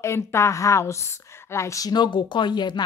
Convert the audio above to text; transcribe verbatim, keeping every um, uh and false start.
Enter house, like she no go come here now.